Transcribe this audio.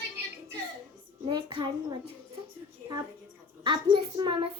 Ne karnım acıktı. Tamam. Ablası maması.